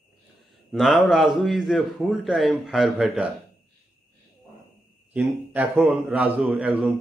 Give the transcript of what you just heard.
Now Raju is a full time fire fighter. এখন রাজু একজন